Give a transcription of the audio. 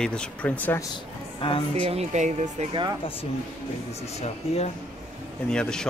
Bathers for Princess. And that's the only bathers they got. That's the only bathers they sell here. In the other shop.